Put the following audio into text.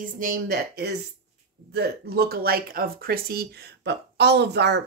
Name that is the look-alike of Chrissy, but all of our